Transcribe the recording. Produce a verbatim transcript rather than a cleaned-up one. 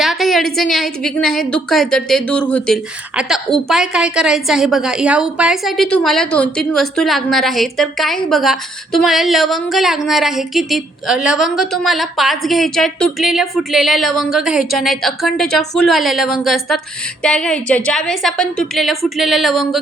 ज्या काही अडचणी आहेत, विघ्न आहेत, दुःख आहे तर ते दूर होतील. आता उपाय काय करायचा आहे बघा. या उपायासाठी तुम्हाला दोन तीन वस्तू लागणार आहे. तर काय बघा, तुम्हाला लवंग लागणार आहे. किती लवंग तुम्हाला पाच घ्यायच्या आहेत. तुटलेल्या फुटलेल्या लवंग घ्यायच्या नाहीत, अखंड ज्या फुलवाल्या लवंग असतात त्या घ्यायच्या. ज्यावेळेस आपण तुटलेल्या फुटलेल्या लवंग